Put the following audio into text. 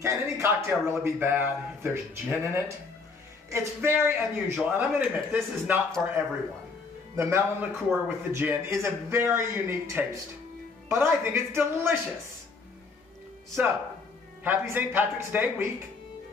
Can any cocktail really be bad if there's gin in it? It's very unusual, and I'm going to admit, this is not for everyone. The melon liqueur with the gin is a very unique taste, but I think it's delicious. So, happy St. Patrick's Day week.